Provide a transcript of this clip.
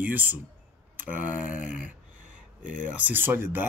Isso, a sensualidade.